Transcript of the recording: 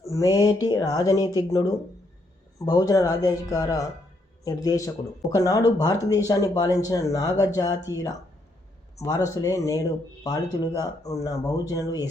మేటి రాజనీతిజ్ఞుడు, బహుజన రాజ్యాధికార నిర్దేశకుడు. ఒకనాడు భారతదేశాన్ని పాలించిన నాగజాతీయుల వారసులే నేడు పాలితులుగా ఉన్న బహుజనులు.